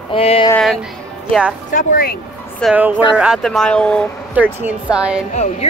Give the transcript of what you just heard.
And yeah. Stop worrying. So we're at the mile 13 sign. Oh, you're